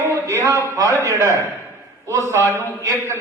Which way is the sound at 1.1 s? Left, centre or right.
Right.